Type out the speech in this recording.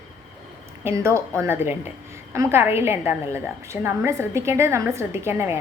എന്തോ ഒന്നതിലുണ്ട്, നമുക്കറിയില്ല എന്താണെന്നുള്ളത്. പക്ഷെ നമ്മൾ ശ്രദ്ധിക്കേണ്ടത് നമ്മൾ ശ്രദ്ധിക്കുക തന്നെ വേണം.